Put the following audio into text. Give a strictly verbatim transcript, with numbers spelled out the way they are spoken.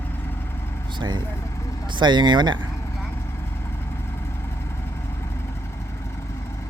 ใส่ ใส่ยังไงวะเนี่ย